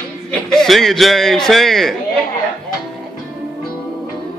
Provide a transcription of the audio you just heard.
Sing it, James. Sing it. Yeah.